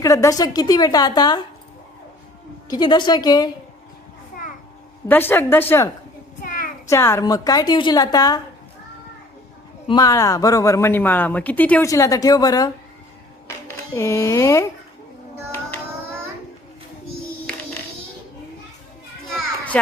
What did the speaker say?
इकडं दशक किती बेटा आता? किती दशक आहे? दशक दशक चार. मग काय ठेवशील आता? माळा, बरोबर, मणिमाळा. मग किती ठेवशील आता? ठेव बरं. एक.